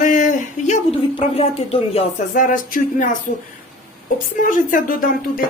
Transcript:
Я буду відправляти до м'яса. Зараз чуть м'ясо обсмажиться, додам туди.